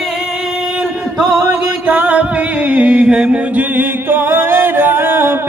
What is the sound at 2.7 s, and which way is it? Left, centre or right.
Mantra, right.